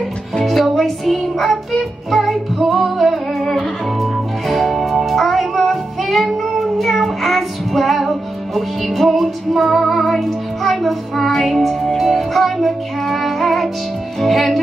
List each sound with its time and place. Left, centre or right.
0.7 s music: centre